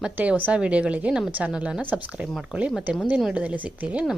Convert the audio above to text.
ಮತ್ತು ಹೊಸ ವಿಡಿಯೋಗಳಿಗೆ ನಮ್ಮ ಚಾನಲನ್ನು ಸಬ್ಸ್ಕ್ರೈಬ್ ಮಾಡ್ಕೊಳ್ಳಿ. ಮತ್ತು ಮುಂದಿನ ವಿಡಿಯೋದಲ್ಲಿ ಸಿಗ್ತೀವಿ.